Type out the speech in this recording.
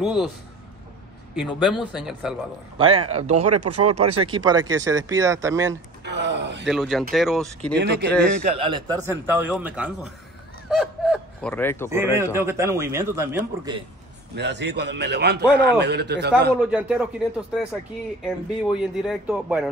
Saludos y nos vemos en El Salvador. Vaya, don Jorge, por favor, párese aquí para que se despida también de los llanteros 503. Tiene que al estar sentado yo me canso. Correcto, correcto. Sí, tengo que estar en movimiento también porque así cuando me levanto. Bueno, me duele todo estamos los llanteros 503 aquí en vivo y en directo. Bueno.